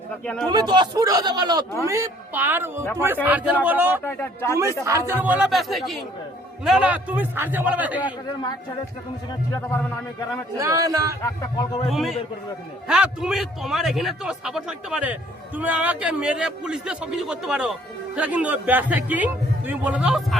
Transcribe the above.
তুমি 10 ফুট হতে বলো, তুমি সার্জেন বলো, তুমি সার্জেন বলো বেসে কিং। না না, তুমি সার্জেন বলো বেসে কিং। মাঠ ছেড়ে এসছে, তুমি সেখানে চিল্লাতে পারবে না, আমি গ্রামের ছেলে। না না, একটা কল করবো, তুমি বের করে দেবে এখানে। হ্যাঁ, তুমি তোমার এখানে তোমার সাপোর্ট থাকতে পারে, তুমি আমাকে মেরে পুলিশ দিয়ে সবকিছু করতে পারো, সেটা কিন্তু বেসে কিং তুমি বলে দাও।